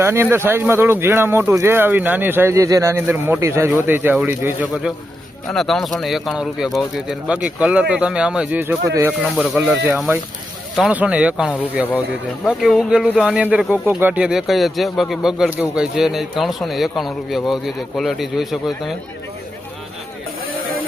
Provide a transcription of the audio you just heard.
આની અંદર સાઈઝમાં થોડુંક ઝીણા મોટું છે. આવી નાની સાઈઝ છે અને આની અંદર મોટી સાઈઝ હોતી છે આવડી, જોઈ શકો છો. આના 391 રૂપિયા ભાવ થયો છે. અને બાકી કલર તો તમે આમાંય જોઈ શકો છો, એક નંબર કલર છે. આમાંય 391 રૂપિયા ભાવ થયો છે. બાકી ઉગેલું તો આની અંદર કોક કોક ગાંઠિયા દેખાય જ છે, બાકી બગડ કેવું કઈ છે નહીં. 391 રૂપિયા ભાવ થયો છે. ક્વોલિટી જોઈ શકો છો તમે.